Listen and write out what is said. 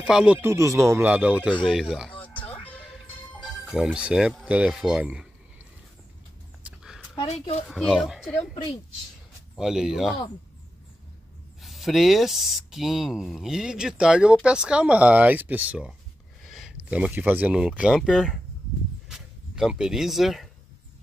Falou tudo os nomes lá da outra vez lá. Como sempre, telefone. Peraí que eu tirei um print. Olha aí, ó. Fresquinho. E de tarde eu vou pescar mais, pessoal. Estamos aqui fazendo no camper. Camperizer.